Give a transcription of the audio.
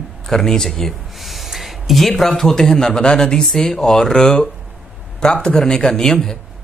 करनी चाहिए। ये प्राप्त होते हैं नर्मदा नदी से और प्राप्त करने का नियम है।